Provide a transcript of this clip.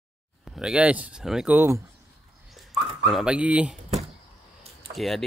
Alright guys, Assalamualaikum. Selamat pagi. Okay, ada.